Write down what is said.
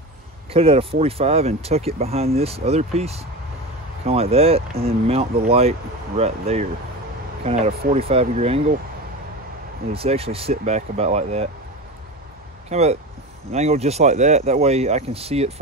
Cut it at a 45 and tuck it behind this other piece, kind of like that, and then mount the light right there, kind of at a 45-degree angle. And it's actually sit back about like that. Kind of an angle just like that. That way I can see it from